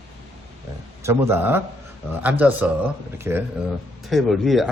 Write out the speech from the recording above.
예, 전부 다 앉아서 이렇게 테이블 위에.